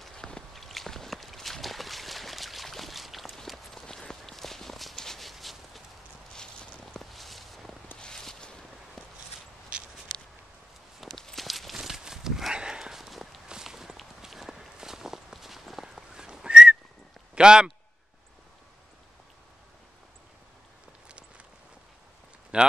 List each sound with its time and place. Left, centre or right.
0.0 s walk: centre
3.4 s a sound: centre
3.8 s walk: centre
6.3 s walk: centre
8.0 s a sound: centre
11.0 s a sound: centre
11.2 s walk: centre
11.7 s walk: centre
17.4 s a man's voice: centre
22.5 s speech: right